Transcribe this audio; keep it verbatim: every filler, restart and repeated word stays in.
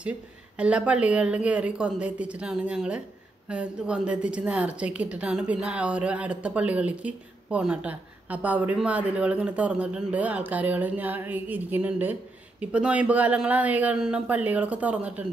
എല്ലാ പള്ളികളിലും കയറി കൊന്ത എത്തിച്ചിട്ടാണ് ഞങ്ങൾ കൊന്ത എത്തിച്ച് നേർച്ചയ്ക്ക് ഇട്ടിട്ടാണ് പിന്നെ ഓരോ അടുത്ത പള്ളികളിലേക്ക് പോകണം കേട്ടോ. അപ്പോൾ അവിടെയും വാതിലുകൾ ഇങ്ങനെ തുറന്നിട്ടുണ്ട്, ആൾക്കാരുകൾ ഇരിക്കുന്നുണ്ട്. ഇപ്പം നോയമ്പ് കാലങ്ങളായ കാരണം പള്ളികളൊക്കെ തുറന്നിട്ടുണ്ട്.